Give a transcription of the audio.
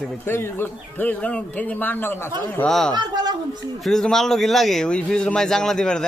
হ্যাঁ, ফ্রিজ মারলো কি লাগে, ওই ফ্রিজ মাই জাংলা দিবার।